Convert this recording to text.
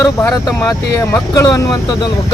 ಭಾರತ ಮಾತೆಯ ಮಕ್ಕಳು ಅನ್ನುವಂಥದ್ದೊಂದು.